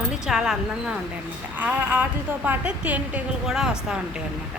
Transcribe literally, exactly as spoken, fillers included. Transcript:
ఉండి చాలా అందంగా ఉంటాయి అన్నమాట. వాటితో పాటే తేనెటీగలు కూడా వస్తూ ఉంటాయి అన్నమాట.